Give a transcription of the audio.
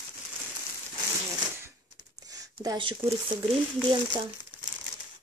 Вот. Дальше курица гриль, лента.